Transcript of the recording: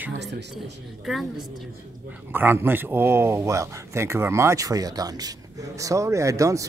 Grandmaster. Grandmaster. Oh, well, thank you very much for your attention. Sorry, I don't.